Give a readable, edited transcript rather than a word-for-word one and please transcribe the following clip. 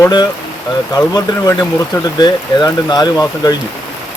Road കൾവർട്ടിന് വേണ്ടി മുറിച്ചിട്ടിട്ട് ഏതാണ്ട് 4 മാസം കഴിഞ്ഞു.